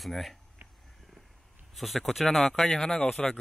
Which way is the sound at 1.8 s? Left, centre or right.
Centre.